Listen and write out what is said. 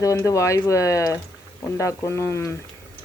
வந்து வாய்வை உண்டாக்கணும்.